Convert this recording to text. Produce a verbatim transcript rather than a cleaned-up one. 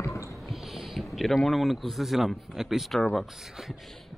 যেটা মনে মনে খুঁজতেছিলাম, একটা স্টারবাকস।